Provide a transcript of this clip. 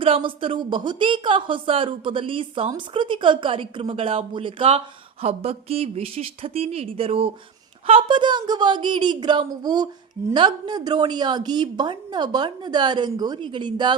ಗ್ರಾಮಸ್ಥರು ಬಹುತೇಕ ಹೊಸ ರೂಪದಲ್ಲಿ ಸಾಂಸ್ಕೃತಿಕ ಕಾರ್ಯಕ್ರಮಗಳ ಮೂಲಕ ಹಬ್ಬಕ್ಕೆ ವಿಶಿಷ್ಟತೆ ನೀಡಿದರು. ಹಬ್ಬದ ಅಂಗವಾಗಿ ಇಡೀ ಗ್ರಾಮವು ನಗ್ನ ದ್ರೋಣಿಯಾಗಿ ಬಣ್ಣ ಬಣ್ಣದ ರಂಗೋಲಿಗಳಿಂದ.